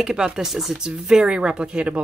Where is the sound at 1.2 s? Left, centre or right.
Right.